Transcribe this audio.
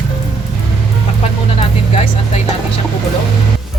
Takpan muna natin guys, antayin natin siyang kumulo.